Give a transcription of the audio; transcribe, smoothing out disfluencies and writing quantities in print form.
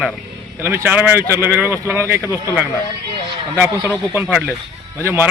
त्याला मी चार वेळा विचारलं, वेगवेगळ्या वस्तू लागणार का एकच वस्तू लागणार? नंतर आपण सर्व कुपन फाडलेत. म्हणजे.